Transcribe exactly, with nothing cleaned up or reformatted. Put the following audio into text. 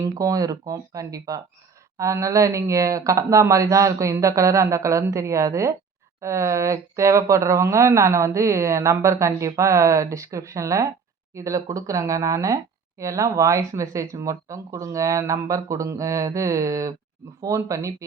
லிங்க்கும் இருக்கும் கண்டிப்பாக. அதனால் நீங்கள் கலந்தா மாதிரி தான் இருக்கும். இந்த கலர் அந்த கலர்னு தெரியாது. தேவைப்படுறவங்க நான் வந்து நம்பர் கண்டிப்பாக டிஸ்கிரிப்ஷனில் இதில் கொடுக்குறேங்க. நான் எல்லாம் வாய்ஸ் மெசேஜ் மட்டும் கொடுங்க, நம்பர் கொடுங்க, இது ஃபோன் பண்ணி.